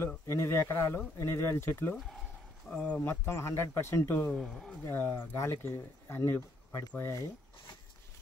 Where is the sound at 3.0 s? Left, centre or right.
Left.